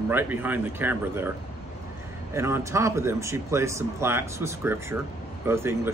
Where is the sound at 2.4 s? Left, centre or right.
Centre.